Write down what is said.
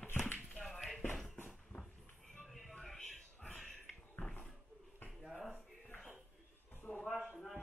Давай. Что мне покажешь? Сейчас. Что ваше, наше?